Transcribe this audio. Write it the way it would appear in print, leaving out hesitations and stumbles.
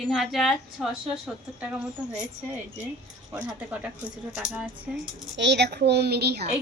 3670 টাকা মতো হয়েছে। এই যে ওর হাতে কটা খুচরো টাকা আছে। এই দেখো মিরিহা।